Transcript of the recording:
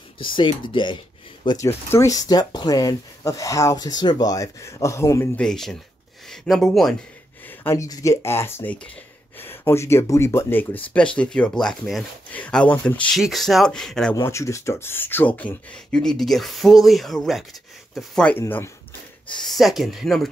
To save the day with your 3-step plan of how to survive a home invasion. Number 1, I need you to get ass naked. I want you to get booty butt naked, especially if you're a black man. I want them cheeks out, and I want you to start stroking. You need to get fully erect to frighten them. Second, number